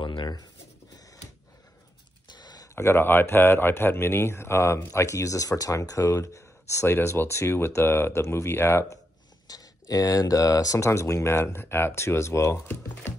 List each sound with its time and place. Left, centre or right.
0.0 s writing: left
2.3 s a sound: left
2.7 s speech: left
9.5 s speech: left